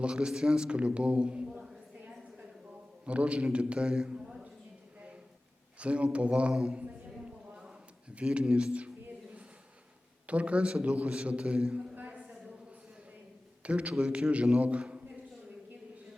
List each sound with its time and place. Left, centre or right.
0.0 s a man's voice: centre
5.8 s a man's voice: right
8.1 s a man's voice: right
10.2 s a man's voice: right
11.9 s a sound: right
13.6 s a man's voice: right